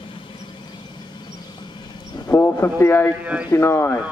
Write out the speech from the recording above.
4:58.59.